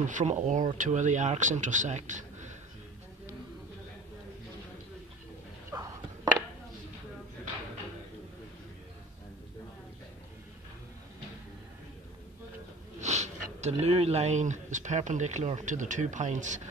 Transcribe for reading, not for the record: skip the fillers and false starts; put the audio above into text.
From R to where the arcs intersect. The new line is perpendicular to the 2 points